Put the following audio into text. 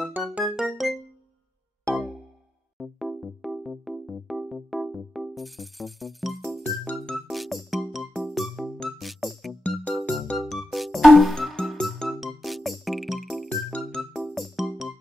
(no speech)